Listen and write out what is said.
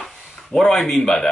What do I mean by that?